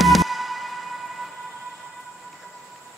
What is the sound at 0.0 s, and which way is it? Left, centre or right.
Music, centre.